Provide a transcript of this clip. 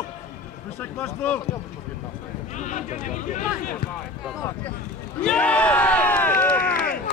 Zbyszek, masz dwóch! Nie!